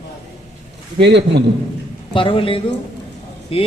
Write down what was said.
మీ పేరు చెప్పు ముందు. పర్వాలేదు. ఏ.